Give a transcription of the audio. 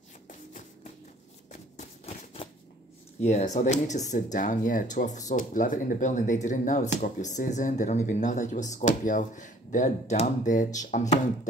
Yeah, so they need to sit down. Yeah, Two of Swords, love it in the building. They didn't know it's Scorpio season. They don't even know that you're a Scorpio. They're dumb, bitch. I'm hearing.